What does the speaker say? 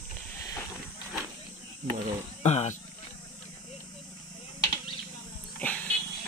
Baru.